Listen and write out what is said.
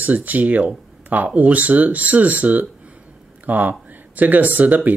是机油啊，50、40啊，这个10的比。